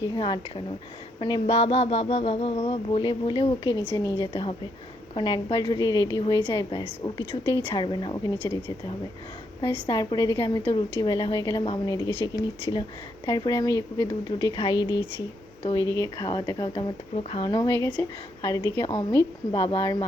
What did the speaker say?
এখানে আটকানোর, মানে বাবা বাবা বাবা বাবা বলে বলে ওকে নিচে নিয়ে যেতে হবে, কারণ একবার যদি রেডি হয়ে যায় ব্যাস ও কিছুতেই ছাড়বে না, ওকে নিচে নিয়ে যেতে হবে। ব্যাস তারপরে এদিকে আমি তো রুটি বেলা হয়ে গেলাম, মামুনি এদিকে সেঁকে নিচ্ছিলো। তারপরে আমি রিকুকে দুধ রুটি খাইয়ে দিয়েছি। তো এদিকে খাওয়াতে খাওয়াতে আমার তো পুরো খাওয়ানো হয়ে গেছে। আর এদিকে অমিত বাবা আর মা।